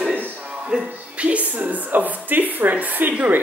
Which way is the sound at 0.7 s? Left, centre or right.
Centre.